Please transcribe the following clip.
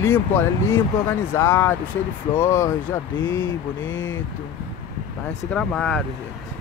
Limpo, olha, limpo, organizado, cheio de flores, jardim bonito. Parece Gramado, gente.